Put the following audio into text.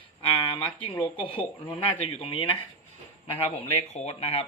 Marking logo น่าจะอยู่ตรงนี้นะ นะครับผมเลขโค้ดนะครับ